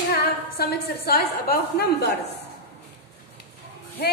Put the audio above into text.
Have some exercise about numbers.